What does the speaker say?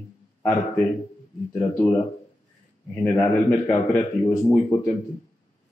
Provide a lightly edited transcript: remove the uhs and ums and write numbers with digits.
Arte, literatura. En general el mercado creativo es muy potente.